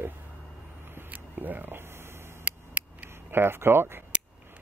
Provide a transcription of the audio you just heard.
Now, half cock.